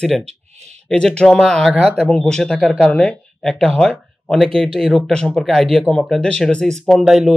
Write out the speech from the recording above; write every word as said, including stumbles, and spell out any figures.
Accident. এই যে trauma, আঘাত এবং বসে থাকার কারণে একটা হয়, অনেকে এই রোগটা সম্পর্কে আইডিয়া কম আপনাদের, সেটা হচ্ছে স্পন্ডাইলো।